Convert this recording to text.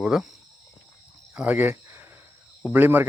ಹಾಗೆ ಹುಬ್ಬಳ್ಳಿ ಮಾರ್ಕೆಟ್.